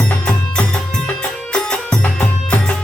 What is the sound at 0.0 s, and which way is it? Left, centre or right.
Music, centre.